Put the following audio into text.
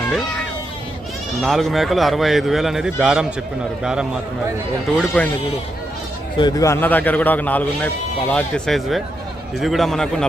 అండి. నాలుగు మేకలు 65,000 అనేది బేరం చెప్పినారు. బేరం మాత్రమే అది. ఒకటి ఊడిపోయింది చూడు. సో ఇదిగో అన్న దగ్గర కూడా ఒక నాలుగు ఉన్నాయి, అలాంటి సైజువే. ఇది కూడా మనకు.